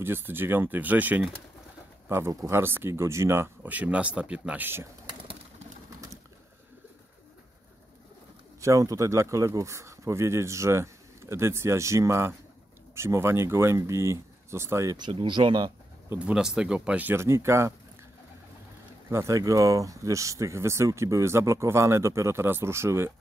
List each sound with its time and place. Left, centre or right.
0.0 s speech: right
2.0 s speech: right
3.6 s speech: centre
8.5 s speech: right
15.0 s speech: right
16.2 s speech: centre
17.0 s speech: right
19.0 s speech: right